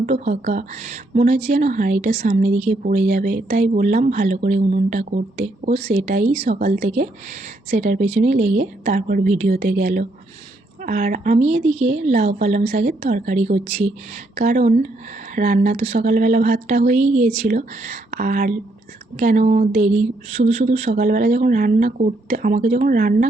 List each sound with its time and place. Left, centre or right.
0.0 s speech: right